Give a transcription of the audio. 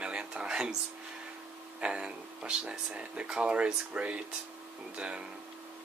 Million times. And what should I say? The color is great. The